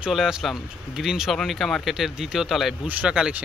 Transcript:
চলে আসলাম গ্রিন স্মরণিকা মার্কেটের দ্বিতীয় তলায় বুশরা কালেকশন।